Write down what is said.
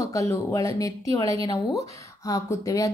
ಕಲ್ಲು ನೆತ್ತಿಯೊಳಗೆ ನಾವು ಹಾಕುತ್ತೇವೆ.